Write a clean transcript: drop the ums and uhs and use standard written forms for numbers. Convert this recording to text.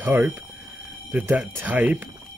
Hope that that tape